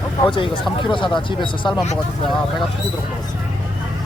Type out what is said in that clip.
어제 이거 3kg 사다 집에서 삶아 먹었는데 아, 배가 터지도록 먹었어.